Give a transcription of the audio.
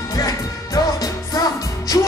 Yeah, no, stop.